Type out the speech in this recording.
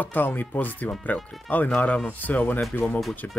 Totalni pozitivan preokret. Ali naravno, sve ovo ne bi bilo moguće bez